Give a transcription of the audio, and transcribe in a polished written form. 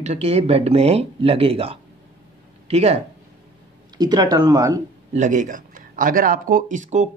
के बेड में लगेगा, ठीक है, इतना टन माल लगेगा। अगर आपको इसको